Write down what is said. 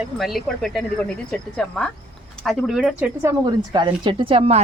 మళ్ళీ కూడా పెట్టాను. ఇదిగోండి, ఇది చెట్టు చెమ్మ. అది ఇప్పుడు వీడియో చెట్టు చెమ్మ గురించి కాదండి. చెట్టు చెమ్మ.